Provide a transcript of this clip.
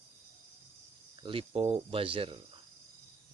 Lipo Buzzer.